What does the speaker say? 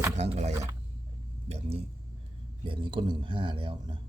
ทั้งอะไรอะ แบบนี้ แบบนี้ก็15แล้วนะ